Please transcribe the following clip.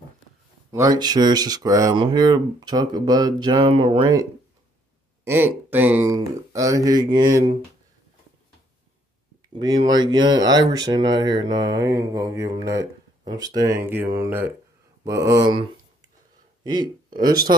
Like, share, subscribe. I'm here to talk about Ja Morant Ant thing out here again. Being like young Iverson out here. Nah, I ain't gonna give him that. I'm staying giving him that. But let's talk.